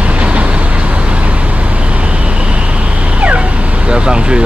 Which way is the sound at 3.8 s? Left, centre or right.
Right.